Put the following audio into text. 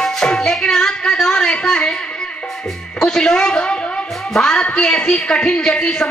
लेकिन आज का दौर ऐसा है, कुछ लोग भारत की ऐसी कठिन जटिल।